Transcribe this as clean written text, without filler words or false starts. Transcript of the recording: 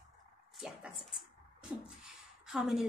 Yeah, that's it. How many